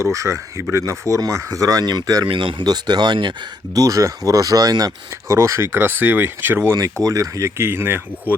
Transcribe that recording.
Хороша гібридна форма з раннім терміном достигання, дуже врожайна, хороший красивий червоний колір, який не уходить.